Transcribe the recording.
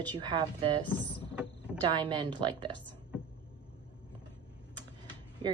You have this diamond like this. You're